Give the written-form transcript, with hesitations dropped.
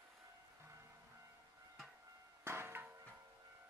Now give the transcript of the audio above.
(no speech)